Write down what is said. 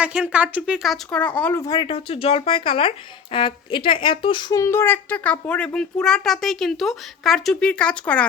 দেখেন কারচুপির কাজ করা অল ওভার। এটা হচ্ছে জলপাই কালার। এটা এত সুন্দর একটা কাপড় এবং পুরাটাতেই কিন্তু কারচুপির কাজ করা।